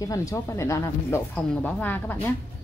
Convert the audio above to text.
Cái phần chốp để là độ phồng của bó hoa các bạn nhé.